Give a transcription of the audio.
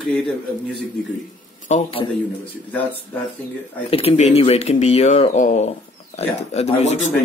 Create a music degree at the university. That's that thing. I It can be anywhere. It can be here or at the music school.